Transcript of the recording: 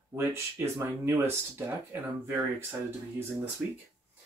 which is my newest deck, and I'm very excited to be using this week.